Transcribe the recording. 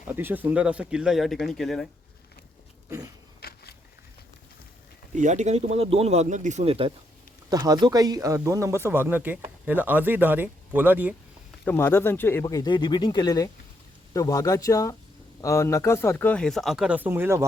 अतिशय सुंदर असा किल्ला या ठिकाणी केलेला आहे. या ठिकाणी तुम्हाला दोन वाघनख दिसून येत आहेत. तर हा जो काही 2 नंबरचा वाघनख आहे, ह्याला आजही धार आहे, पोलादी आहे. तर महाराजांचे हे बघा, इथे रिबिटिंग केलेलं आहे. तर वाघाच्या नखासारखं ह्याचा आकार असतो, मुलीला.